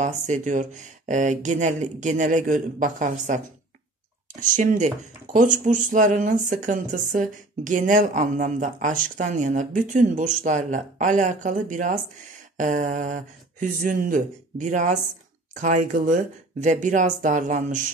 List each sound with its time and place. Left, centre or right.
0.0 s speech: right